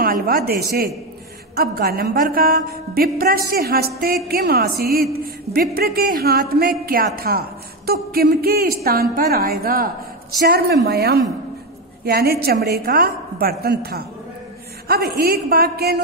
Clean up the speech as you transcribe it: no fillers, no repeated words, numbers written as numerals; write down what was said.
मालवा देशे। अब गा नंबर का विप्रस्य हस्ते किम आसीत, विप्र के हाथ में क्या था? तो किम के स्थान पर आएगा चर्ममयम, यानी चमड़े का बर्तन था। अब एक वाक्य।